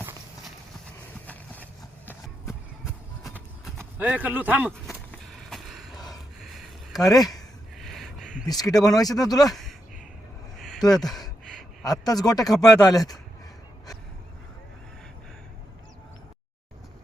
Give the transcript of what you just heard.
ए कल्लू, थांब. का रे, बिस्किटं बनवायचे ना तुला? तू आता आत्ताच गोट्या खपाळ्यात आल्यात.